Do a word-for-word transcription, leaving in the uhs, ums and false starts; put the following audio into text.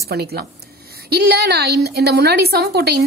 பண்ணிக்கலாம். இல்ல நான் இந்த- இந்த முன்னாடி சம் போட்ட இந்த.